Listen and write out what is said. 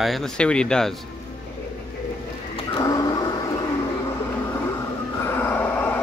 Let's see what he does.